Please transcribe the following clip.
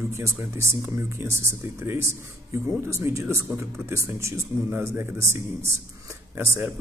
1545 a 1563, e com outras medidas contra o protestantismo nas décadas seguintes. Nessa época,